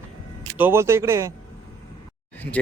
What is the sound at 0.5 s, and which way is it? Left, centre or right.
Speech, centre.